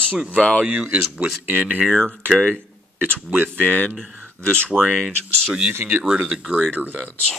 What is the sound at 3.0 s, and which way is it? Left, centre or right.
Speech, right.